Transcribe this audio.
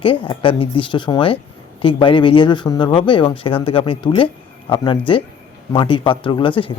একটা নির্দিষ্ট সময়ে ঠিক বাইরে বেরিয়ে আসবে সুন্দরভাবে এবং সেখান থেকে আপনি তুলে আপনার যে মাটির পাত্রগুলো আছে সেখানে।